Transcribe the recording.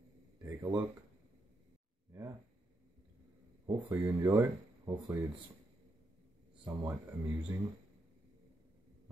Take a look. Yeah. Hopefully you enjoy it. Hopefully it's somewhat amusing.